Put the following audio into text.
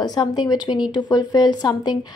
Something which we need to fulfill, something.